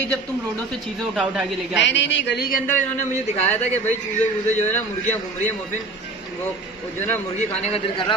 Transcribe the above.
जब तुम रोडों से चीजें उठा उठा के लेके नहीं, गली के अंदर इन्होंने मुझे दिखाया था कि भाई चूजे वूजे जो है ना, मुर्गियां घूम रही है मोहसिन, वो जो है ना मुर्गी खाने का दिल कर रहा।